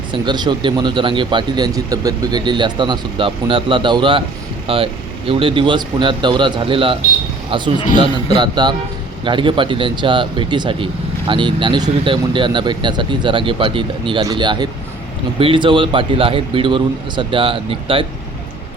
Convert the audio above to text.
संघर्षयोद्धे मनोज जरांगे पाटील यांची तब्येत बिघडलेली असताना सुद्धा पुण्यातला दौरा, एवढे दिवस पुण्यात दौरा झालेला असूनसुद्धा नंतर आता घाडगे पाटील यांच्या भेटीसाठी आणि ज्ञानेश्वरीताई मुंडे यांना भेटण्यासाठी जरांगे पाटील निघालेले आहेत. बीडजवळ पाटील आहेत, बीडवरून सध्या निघतायत.